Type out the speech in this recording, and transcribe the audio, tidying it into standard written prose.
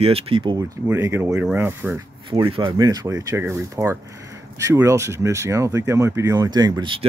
UPS people ain't going to wait around for 45 minutes while you check every part. See what else is missing. I don't think that might be the only thing, but it's